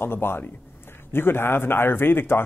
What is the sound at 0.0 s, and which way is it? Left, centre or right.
Speech, left.